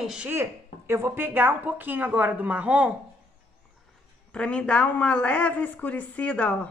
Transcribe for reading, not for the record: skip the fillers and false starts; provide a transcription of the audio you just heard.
Enchi, eu vou pegar um pouquinho agora do marrom pra me dar uma leve escurecida, ó.